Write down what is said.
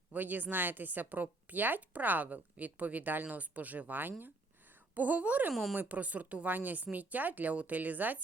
Ви дізнаєтеся про 5 правил відповідального споживання. Поговоримо ми про сортування сміття для утилізації.